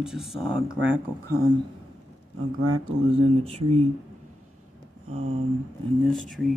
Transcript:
Just saw a grackle come. A grackle is in the tree, in this tree.